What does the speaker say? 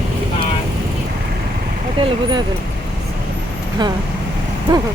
Hotel ಬುದಾದಲ್ಲ. ಹಾಂ.